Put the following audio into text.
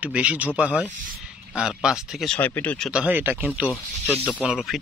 একটু বেশি ঝোপা হয় আর 5 থেকে 6 ফিট উচ্চতা হয়। এটা কিন্তু 14-15 ফিট।